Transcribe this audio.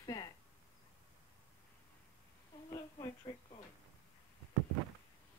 Fat. I love my Draco.